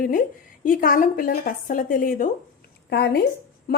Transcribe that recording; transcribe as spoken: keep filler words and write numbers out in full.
ఈ కాలం పిల్లలకు అస్సలు తెలియదు. కానీ.